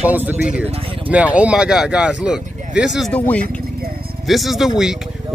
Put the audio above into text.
Supposed to be here. Now, oh my God, guys, look. This is the week. This is the week.